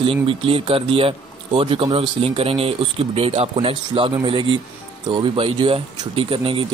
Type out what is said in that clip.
Ceiling भी clear कर दिया है और जो कमरों की सीलिंग करेंगे उसकी डेट आपको नेक्स्ट व्लॉग में मिलेगी। तो अभी भाई जो है छुट्टी करने की।